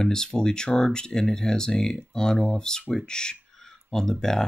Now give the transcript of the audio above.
When it's fully charged, and it has a on-off switch on the back.